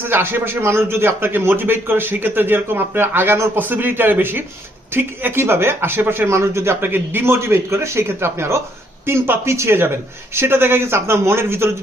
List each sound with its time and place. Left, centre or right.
0.1 s a man's voice: right